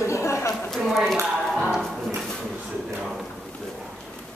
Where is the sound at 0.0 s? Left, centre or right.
Left.